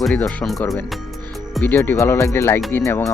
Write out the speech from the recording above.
পরিদর্শন করবেন। ভিডিওটি ভালো লাগলে লাইক দিন এবং।